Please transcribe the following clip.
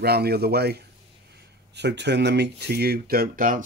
Round the other way. So turn the meat to you, don't dance.